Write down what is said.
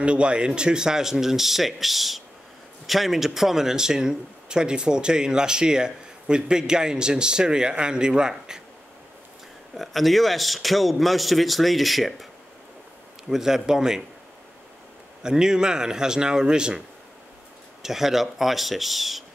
Underway in 2006. Came into prominence in 2014, last year, with big gains in Syria and Iraq. And the US killed most of its leadership with their bombing. A new man has now arisen to head up ISIS.